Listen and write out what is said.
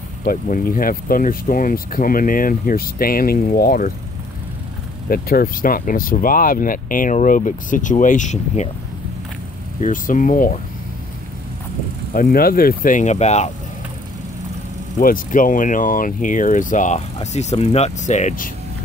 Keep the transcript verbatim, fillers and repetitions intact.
But when you have thunderstorms coming in, here's standing water. That turf's not gonna survive in that anaerobic situation here. Here's some more. Another thing about what's going on here is uh, I see some nutsedge.